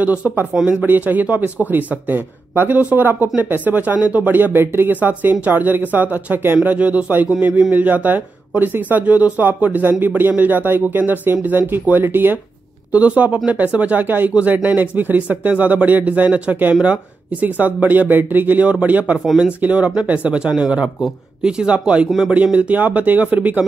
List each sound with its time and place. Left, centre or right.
0.0 s speech: right
7.2 s speech: centre
7.7 s speech: right
12.9 s speech: right
19.1 s speech: centre
19.6 s speech: right